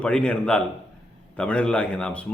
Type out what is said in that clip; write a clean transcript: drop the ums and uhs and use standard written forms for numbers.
பழி நேர்ந்தால் தமிழர்களாகிய நாம் சும்மா.